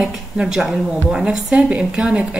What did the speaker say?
نرجع للموضوع نفسه، بإمكانك.